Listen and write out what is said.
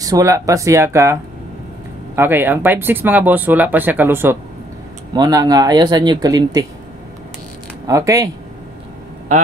Wala pa siya ka. Okay, ang 5-6 mga boss, wala pa siya kalusot. Mo na nga ayaw sa inyo kalimti. Okay.